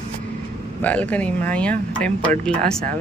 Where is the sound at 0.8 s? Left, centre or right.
Centre.